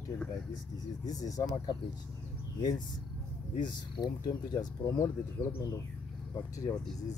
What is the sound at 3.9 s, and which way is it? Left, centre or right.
Speech, left.